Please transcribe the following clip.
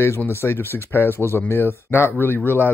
Days when the Sage of Six Paths was a myth, not really realizing.